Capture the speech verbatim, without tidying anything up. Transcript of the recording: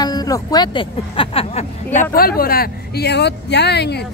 Los cohetes, la pólvora, y llegó ya en...